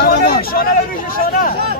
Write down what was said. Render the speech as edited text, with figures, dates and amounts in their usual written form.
شانه روی شانه.